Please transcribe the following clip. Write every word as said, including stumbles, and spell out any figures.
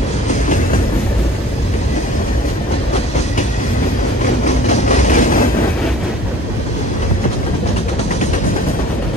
(no speech)